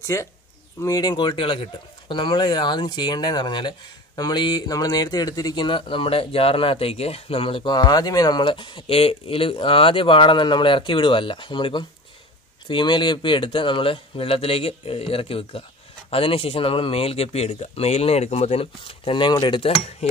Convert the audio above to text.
Medium ക്വാളിറ്റികളൊക്കെ കിട്ടും. അപ്പോൾ നമ്മൾ ആദ്യം ചെയ്യേണ്ടതെന്ന് പറഞ്ഞാൽ നമ്മൾ നേരത്തെ എടുത്തിരിക്കുന്ന നമ്മുടെ ജാറിനകത്തേക്ക് നമ്മളിപ്പോൾ ആദ്യമേ നമ്മൾ ആദ്യ പാടം തന്നെ നമ്മൾ ഇറക്കി വിടുവല്ല. നമ്മളിപ്പം ഫീമെയിൽ ഗപ്പി എടുത്ത് നമ്മൾ വെള്ളത്തിലേക്ക് ഇറക്കി വെക്കുക. അതിനുശേഷം നമ്മൾ മെയിൽ ഗപ്പി എടുക്കുക. മെയിലിനെ എടുക്കുമ്പോഴത്തേനും രണ്ടേം കൂടെ എടുത്ത്.